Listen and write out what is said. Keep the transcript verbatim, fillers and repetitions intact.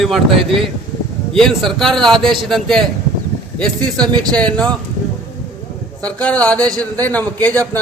ಮಾಡ್ತಾ ಇದ್ವಿ. ಏನು ಸರ್ಕಾರದ ಆದೇಶದಂತೆ ಎಸ್ ಸಿ ಸಮೀಕ್ಷೆಯನ್ನು ಸರ್ಕಾರದ ಆದೇಶದಂತೆ ನಮ್ಮ K G F.